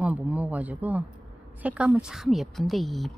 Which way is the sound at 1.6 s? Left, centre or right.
Centre.